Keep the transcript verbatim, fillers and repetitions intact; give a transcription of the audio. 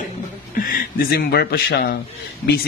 December pa siya. Busy.